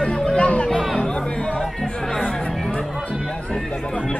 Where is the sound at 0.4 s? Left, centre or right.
Left.